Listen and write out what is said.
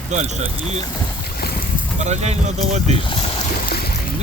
Дальше. І паралельно до води.